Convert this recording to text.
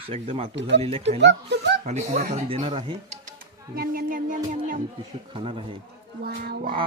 एकदम आतुर झालेली आहे खायला आणि तिला आता देणार आहे. Yum yum yum yum yum yum. आणि पिशू खाणार आहे. Wow.